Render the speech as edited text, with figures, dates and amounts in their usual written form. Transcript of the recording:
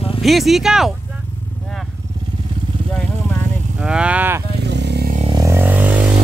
PC9 นะ ใหญ่ขึ้นมานี่ ได้อยู่